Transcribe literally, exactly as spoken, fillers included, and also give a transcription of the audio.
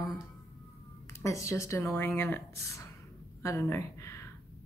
Um, it's just annoying, and it's, I don't know.